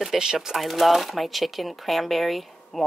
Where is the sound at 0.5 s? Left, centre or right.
Centre.